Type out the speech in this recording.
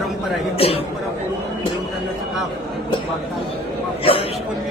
परंपरा, ही परंपरा पुढे घेऊन जाण्याचं काम.